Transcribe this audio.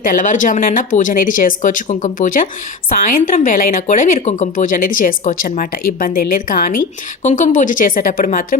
తెల్లవారుజామునన్నా పూజ అనేది చేసుకోవచ్చు కుంకుమ పూజ. సాయంత్రం వేళ అయినా కూడా మీరు కుంకుమ పూజ అనేది చేసుకోవచ్చు అనమాట, ఇబ్బంది ఏం లేదు. కానీ కుంకుమ పూజ చేసేటప్పుడు మాత్రం